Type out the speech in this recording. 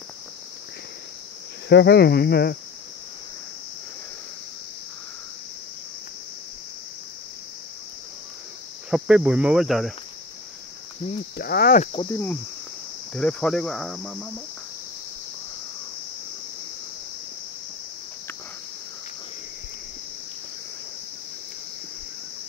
सबै भुइँमा पो झऱ्यो। क्या कति धेरै फलेको, आमामामा।